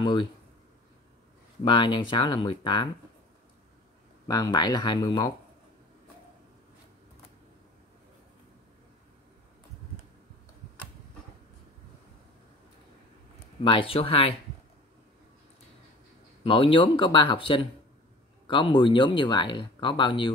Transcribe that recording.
10. 3 nhân 6 là 18. 3 nhân 7 là 21. Bài số 2. Mỗi nhóm có 3 học sinh, có 10 nhóm như vậy có bao nhiêu?